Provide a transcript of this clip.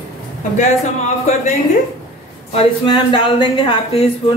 अब गैस हम ऑफ कर देंगे और इसमें हम डाल देंगे हाफ टी स्पून।